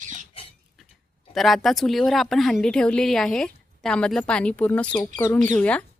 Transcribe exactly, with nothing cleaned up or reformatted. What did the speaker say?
तर आता चुलीवर आपण हंडी ठेवलेली आहे, त्यामधलं पाणी पूर्ण सोक करून घेऊया.